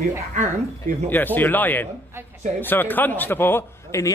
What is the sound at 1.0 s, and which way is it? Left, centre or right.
A man's voice, centre.